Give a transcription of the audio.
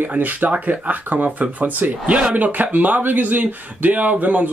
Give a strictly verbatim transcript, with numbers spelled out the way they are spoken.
Eine starke acht Komma fünf von zehn. Hier haben wir noch Captain Marvel gesehen, der, wenn man so